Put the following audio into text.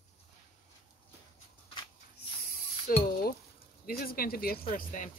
So this is going to be a first time.